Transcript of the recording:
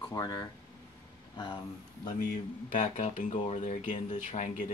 Corner. Let me back up and go over there again to try and get